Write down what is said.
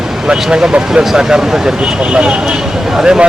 లక్షణంగా భక్తుల సహకారంతో జరిపించుకుంటున్నారు. అదే.